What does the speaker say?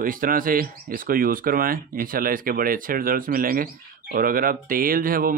तो इस तरह से इसको यूज़ करवाएं, इंशाल्लाह इसके बड़े अच्छे रिज़ल्ट्स मिलेंगे। और अगर आप तेल जो है वो